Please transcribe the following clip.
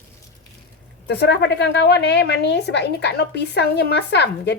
Terserah pada kawan-kawan manis, sebab ini Kak Noh pisangnya masam. Jadi